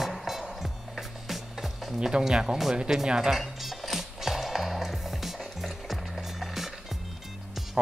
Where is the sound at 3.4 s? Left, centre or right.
Centre.